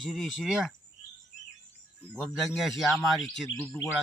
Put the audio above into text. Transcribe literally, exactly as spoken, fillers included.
ఇసిరి ఇసిరి గొద్దంగేసి యామారిచ్చి దుడ్డు కూడా.